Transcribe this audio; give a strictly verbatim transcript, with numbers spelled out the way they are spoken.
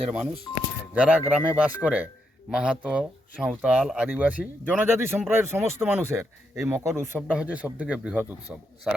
মানুষ যারা গ্রামে বাস করে, মাহাতো, সাঁওতাল, আদিবাসী, জনজাতি সম্প্রদায়ের সমস্ত মানুষের এই মকর উৎসবটা হচ্ছে সবথেকে বৃহৎ উৎসব সারা।